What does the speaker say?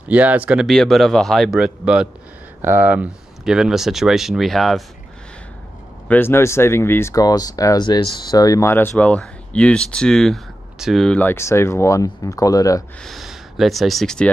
Yeah, it's going to be a bit of a hybrid, but given the situation we have, there's no saving these cars as is, so you might as well use two to like save one and call it a, let's say 60.